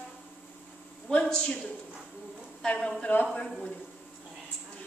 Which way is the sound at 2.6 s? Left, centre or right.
Centre.